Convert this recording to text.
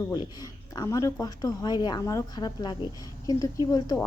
বলি। আমারও কষ্ট হয় রে, আমারও খারাপ লাগে, কিন্তু কি বলতো।